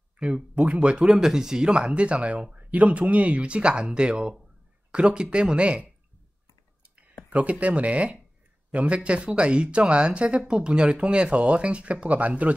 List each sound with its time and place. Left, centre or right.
0.6 s speech: centre
7.2 s speech: centre